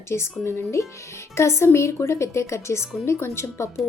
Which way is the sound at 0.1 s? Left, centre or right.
Left.